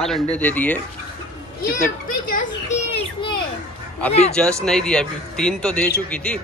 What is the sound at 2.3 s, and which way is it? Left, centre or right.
Children playing, left.